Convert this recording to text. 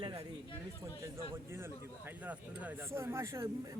গাড়ি লিমিট 50 10 25 চালিয়ে দিবে, খাইলে রাস্তা। 6 মাস।